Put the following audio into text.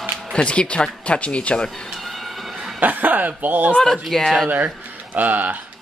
Because you keep touching each other. Balls touching each other.